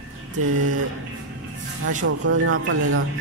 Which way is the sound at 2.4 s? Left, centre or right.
Right.